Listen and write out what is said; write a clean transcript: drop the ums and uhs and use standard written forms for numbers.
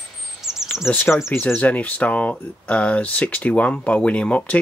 The scope is a Zenithstar 61 by William Optics.